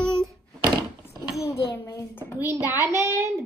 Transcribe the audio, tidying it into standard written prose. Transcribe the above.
Green diamond. Green diamond.